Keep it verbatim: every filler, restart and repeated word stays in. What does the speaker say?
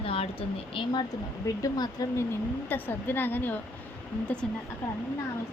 ఆడుతుంది. ఏం ఆడుతున్నావు? బెడ్ మాత్రం నేను ఎంత సర్దినా కానీ ఇంత చిన్న అక్కడ అన్నీ ఆమె.